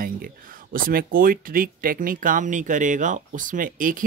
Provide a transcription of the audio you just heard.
उसमें कोई trick technique काम नहीं करेगा, उसमें एक ही।